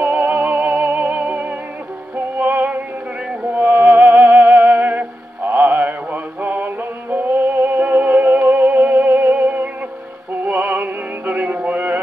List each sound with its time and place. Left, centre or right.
0.0 s music: right